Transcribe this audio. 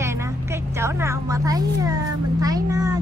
Nè, cái chỗ nào mà thấy mình thấy nó.